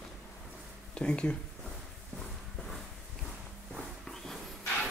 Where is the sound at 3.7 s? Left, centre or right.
Centre.